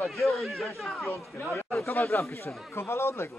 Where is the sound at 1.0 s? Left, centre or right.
Left.